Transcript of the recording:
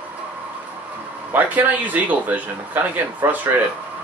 Why can't I use Eagle Vision? I'm kind of getting frustrated.